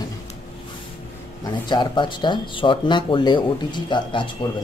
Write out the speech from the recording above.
মানে 4-5টা শর্ট না করলে ওটিজি কাজ করবে।